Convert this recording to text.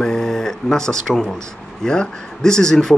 NASA strongholds. Yeah, this is information.